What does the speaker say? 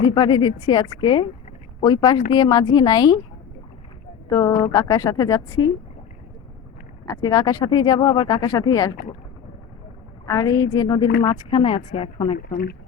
পাড়ি দিচ্ছি আজকে। ওই পাশ দিয়ে মাঝি নাই, তো কাকার সাথে যাচ্ছি। আজকে কাকার সাথেই যাব, আবার কাকার সাথেই আসবো। আর এই যে নদীর মাঝখানে আছে এখন একদম।